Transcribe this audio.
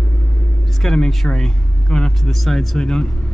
Just got to make sure I go enough to the side so I don't